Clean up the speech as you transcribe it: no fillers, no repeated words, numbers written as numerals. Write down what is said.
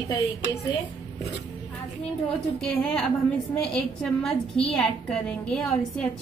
तरीके से। 5 मिनट हो चुके हैं। अब हम इसमें 1 चम्मच घी ऐड करेंगे और इसे अच्छी